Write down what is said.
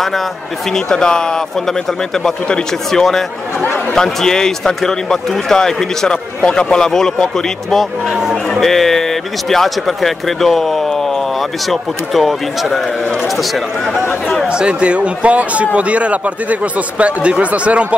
Definita da fondamentalmente battuta e ricezione, tanti ace, tanti errori in battuta e quindi c'era poca pallavolo, poco ritmo e mi dispiace perché credo avessimo potuto vincere stasera. Senti, un po' si può dire la partita di questa sera un po'